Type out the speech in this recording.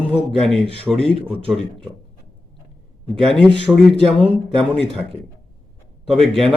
ব্রহ্মজ্ঞানীর শরীর ও চরিত্র। জ্ঞানীর শরীর যেমন তেমনই থাকে, তবে।